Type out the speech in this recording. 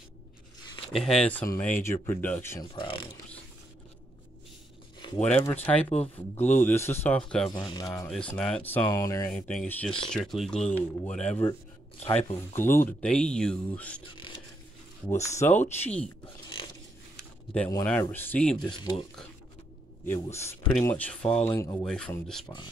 It had some major production problems. Whatever type of glue, this is soft cover now, it's not sewn or anything, it's just strictly glue. Whatever type of glue that they used was so cheap that when I received this book, it was pretty much falling away from the spine.